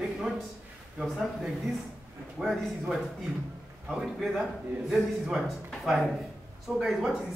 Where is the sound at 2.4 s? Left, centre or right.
Centre.